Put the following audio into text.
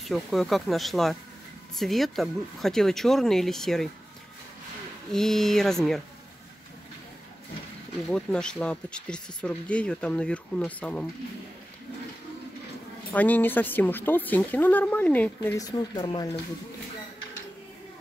Все, кое-как нашла цвет. Хотела черный или серый. И размер. И вот нашла по 449, вот там наверху на самом. Они не совсем уж толстенькие, но нормальные. На весну нормально будут.